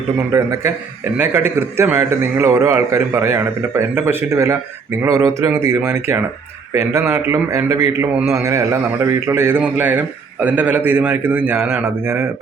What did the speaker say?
കിട്ടുന്നുണ്ട് എന്നൊക്കെ എന്നെക്കാട്ടി കൃത്യമായിട്ട് നിങ്ങൾ ഓരോ ആൾക്കാരും പറയുകയാണ്. പിന്നെ എന്റെ പശുവിന്റെ വില നിങ്ങൾ ഓരോരുത്തരും അങ്ങ് തീരുമാനിക്കുകയാണ്. ഇപ്പം എന്റെ നാട്ടിലും എന്റെ വീട്ടിലും ഒന്നും അങ്ങനെയല്ല. നമ്മുടെ വീട്ടിലുള്ള ഏത് മുതലായാലും അതിന്റെ വില തീരുമാനിക്കുന്നത് ഞാനാണ്. അത് ഞാൻ.